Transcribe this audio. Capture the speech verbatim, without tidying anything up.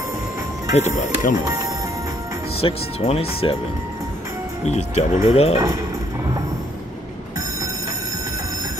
Hit the button. Come on. six twenty-seven. We just doubled it up.